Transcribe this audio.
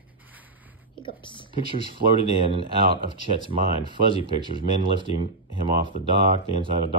Hiccups. Pictures floated in and out of Chet's mind. Fuzzy pictures, men lifting him off the dock, the inside of